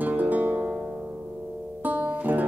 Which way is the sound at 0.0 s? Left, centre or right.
Right.